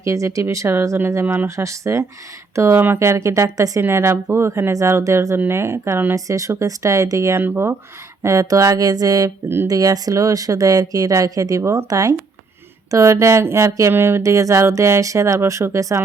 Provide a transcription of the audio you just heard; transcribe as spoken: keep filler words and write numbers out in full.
কি যে টিভি সারার জন্য যে মানুষ আসছে, তো আমাকে আর কি ডাক্তার সিনের আব্বু এখানে ঝাড়ু দেওয়ার জন্যে, কারণ হচ্ছে শোকেসটা এদিকে আনবো, তো আগে যে দিকে আসছিল ওই শুধু আর কি রাখে দিব তাই। তো এটা আর কি আমি ওইদিকে ঝাড়ু দিয়ে এসে তারপর শোকেস।